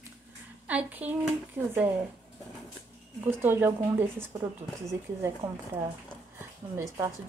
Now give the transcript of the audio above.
Aí quem quiser, gostou de algum desses produtos e quiser comprar no meu espaço.